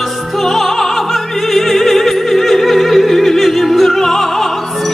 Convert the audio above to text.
Заставами Ленинградскими.